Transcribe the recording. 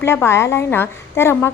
आपल्या बाळाला आहे ना त्या रमा.